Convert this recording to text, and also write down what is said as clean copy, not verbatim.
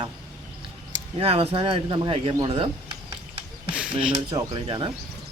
ഇനി അവസാനമായിട്ട് നമ്മൾ കഴിക്കാൻ പോണത് വീണ്ടും ഒരു ചോക്ലേറ്റ് ആണ്.